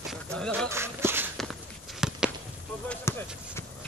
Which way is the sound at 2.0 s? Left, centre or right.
Centre.